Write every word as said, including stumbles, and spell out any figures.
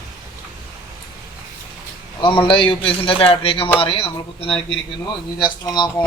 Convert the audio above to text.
നമ്മളുടെ U P എസിന്റെ ബാറ്ററിയൊക്കെ മാറി നമ്മൾ പുത്തനാക്കിയിരിക്കുന്നു. ഇനി ജസ്റ്റ് ഒന്ന് നമുക്ക്.